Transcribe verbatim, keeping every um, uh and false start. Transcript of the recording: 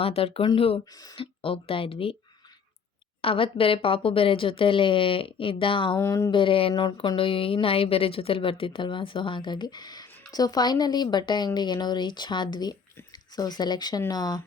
ಮಾತಾಡಿಕೊಂಡು ಹೋಗ್ತಾಯಿದ್ವಿ. ಅವತ್ತು ಬೇರೆ ಪಾಪು ಬೇರೆ ಜೊತೇಲಿ ಇದ್ದ, ಅವನು ಬೇರೆ ನೋಡಿಕೊಂಡು ಈ ನಾಯಿ ಬೇರೆ ಜೊತೇಲಿ ಬರ್ತಿತ್ತಲ್ವ, ಸೊ ಹಾಗಾಗಿ. ಸೊ ಫೈನಲಿ ಬಟ್ಟೆ ಅಂಗಡಿಗೆ ಏನೋ ರೀಚ್ ಆದ್ವಿ. So selection.